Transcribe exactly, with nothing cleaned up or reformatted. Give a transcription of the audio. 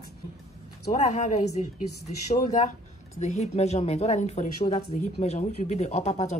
So what I have here is the, is the shoulder to the hip measurement. What I need for the shoulder to the hip measurement, which will be the upper part of